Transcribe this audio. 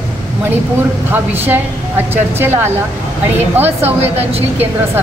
मणिपूर हा विषय आज चर्चेला आला आणि हे असंवेदनशील केंद्र.